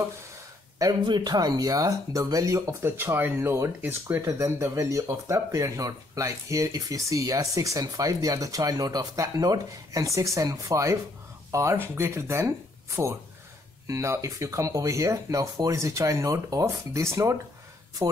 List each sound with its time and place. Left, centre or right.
0.7 s speech: right
2.8 s speech: right
4.2 s speech: right
11.5 s speech: right
13.8 s speech: right